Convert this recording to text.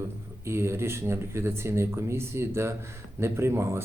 І рішення ліквідаційної комісії, де не приймалося.